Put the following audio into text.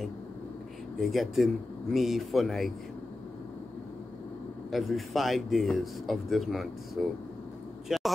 You're getting me for like every 5 days of this month. So.